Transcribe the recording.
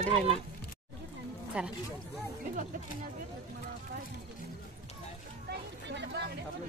दे by मग. चला.